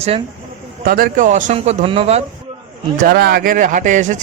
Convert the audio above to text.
তাদেরকে অসংখ্য ধন্যবাদ। যারা আগের হাটে এসেছে।